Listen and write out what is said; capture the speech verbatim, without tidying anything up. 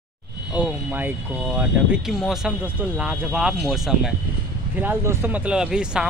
Oh my God, अभी की मौसम दोस्तों लाजवाब मौसम है। फिलहाल दोस्तों मतलब अभी शाम।